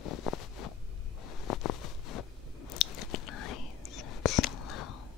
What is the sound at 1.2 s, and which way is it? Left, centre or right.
Biting, left.